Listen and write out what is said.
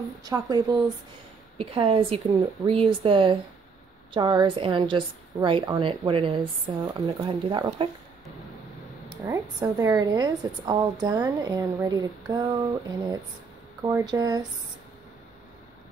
Chalk labels because you can reuse the jars and just write on it what it is. So I'm gonna go ahead and do that real quick. All right, so there it is. It's all done and ready to go, and it's gorgeous.